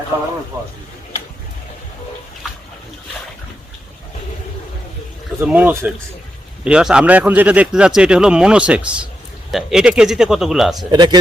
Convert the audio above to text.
Monosex. Viewers, আমরা এখন যেটা দেখতে যাচ্ছি এটা হলো মনোসেক্স। এটা কেজিতে কতগুলো আছে? এটা।